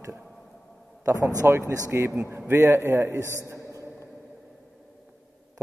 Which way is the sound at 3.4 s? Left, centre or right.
Right.